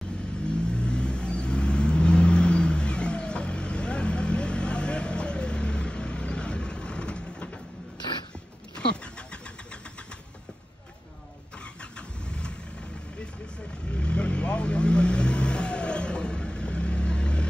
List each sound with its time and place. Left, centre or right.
0.7 s vehicle: left
8.7 s vehicle: left
11.8 s vehicle: left
13.9 s vehicle: left